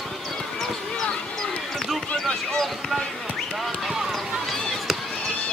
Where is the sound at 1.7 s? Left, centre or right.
Centre.